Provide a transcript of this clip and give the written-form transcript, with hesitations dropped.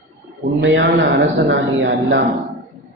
உண்மையான அரசனாகிய அல்லாஹ்.